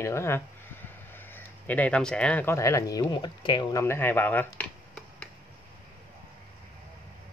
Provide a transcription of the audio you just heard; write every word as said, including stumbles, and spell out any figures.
Nữa ha. Thì đây Tâm sẽ có thể là nhiễu một ít keo năm lẻ hai vào ha.